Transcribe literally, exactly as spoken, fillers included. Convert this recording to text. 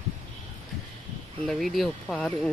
அந்த வீடியோ பாருங்க.